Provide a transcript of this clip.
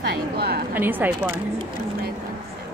ใสกว่า อันนี้ใสกว่า ใสกว่า